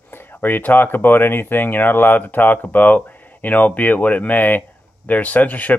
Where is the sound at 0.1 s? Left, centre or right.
Left.